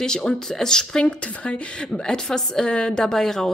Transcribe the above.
Und es springt etwas dabei raus.